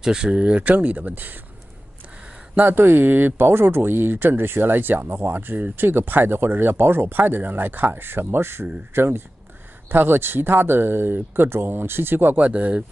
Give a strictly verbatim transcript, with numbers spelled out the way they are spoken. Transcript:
就是真理的问题。那对于保守主义政治学来讲的话，这这个派的或者是叫保守派的人来看，什么是真理？它和其他的各种奇奇怪怪的。